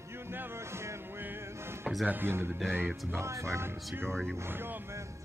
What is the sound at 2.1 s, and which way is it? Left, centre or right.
Speech, right.